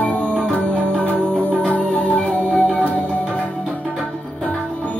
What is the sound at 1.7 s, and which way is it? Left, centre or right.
Music, left.